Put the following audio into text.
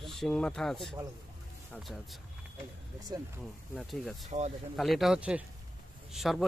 শিং মাথা আছে। ভালো। আচ্ছা আচ্ছা, দেখছেন? না ঠিক আছে। খাওয়া দেখেন। তাহলে এটা হচ্ছে সর্ব।